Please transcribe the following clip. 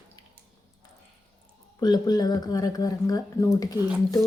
పుల్ల పుల్లగా కారకారంగా నోటికి ఎంతో.